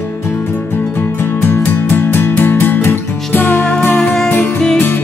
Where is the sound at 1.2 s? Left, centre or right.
Left.